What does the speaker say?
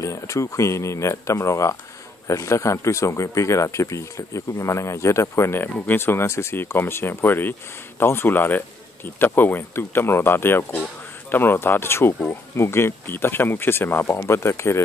အထူးအခွင့်အရေးအနေနဲ့ တပ်မတော်က လက်ခံတွေ့ဆုံခွင့်ပေးခဲ့တာဖြစ်ပြီး ယခုမြန်မာနိုင်ငံရဲတပ်ဖွဲ့နဲ့ မှုခင်းစုံစမ်းစစ်ဆေးရေးကော်မရှင်အဖွဲ့တွေ တောင်းဆိုလာတဲ့ ဒီတပ်ဖွဲ့ဝင် သူ့တပ်မတော်သားတယောက်ကို တပ်မတော်သားတချို့ကို မှုခင်းဒီသတ်ဖြတ်မှုဖြစ်စဉ်မှာ ပါဝင်ပတ်သက်ခဲ့တဲ့